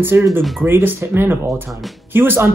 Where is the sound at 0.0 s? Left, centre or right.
Right.